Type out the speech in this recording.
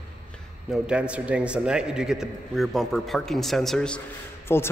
No dents or dings on that. You do get the rear bumper parking sensors, full